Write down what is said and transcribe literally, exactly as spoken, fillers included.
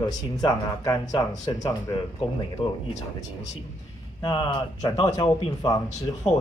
心脏啊、肝脏、肾脏的功能也都有异常的情形。那转到加护病房之后。